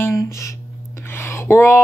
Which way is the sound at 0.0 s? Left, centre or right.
Left.